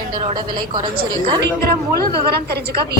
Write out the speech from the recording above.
சிலிண்டரோட விலை குறைஞ்சிருக்கு அப்படிங்கிற முழு விவரம் தெரிஞ்சுக்க.